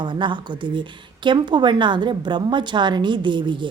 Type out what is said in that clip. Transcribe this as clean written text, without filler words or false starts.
ಹಾಕೋತೀವಿ. ಕೆಂಪು ಬಣ್ಣ ಅಂದರೆ ಬ್ರಹ್ಮಚಾರಿಣಿ ದೇವಿಗೆ.